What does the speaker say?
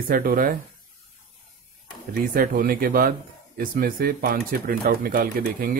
Reset हो रहा है। रीसेट होने के बाद इसमें से 5-6 प्रिंट आउट निकाल के देखेंगे।